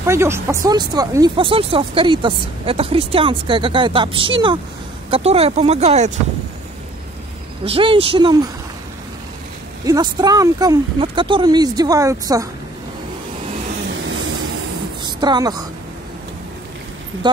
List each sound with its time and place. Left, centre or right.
0.0 s speech: centre; by 6.1 s right
7.6 s speech: right
9.8 s speech: centre
14.0 s vehicle: right
15.0 s a sound: centre